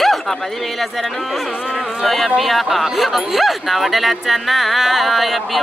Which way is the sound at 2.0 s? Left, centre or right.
Centre.